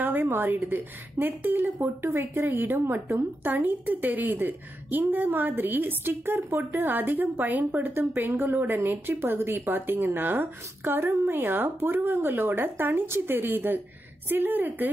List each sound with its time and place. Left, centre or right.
0.0 s a woman's voice: right